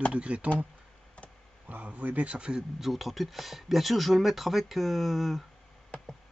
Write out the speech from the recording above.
Degré temps. Voilà, vous voyez bien que ça fait 0,38. Bien sûr, je vais le mettre avec.